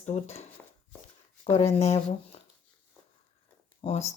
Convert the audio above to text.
Тут кореневу. Ось.